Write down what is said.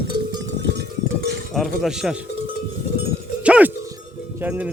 Arkadaşlar. Çek! Kendinize.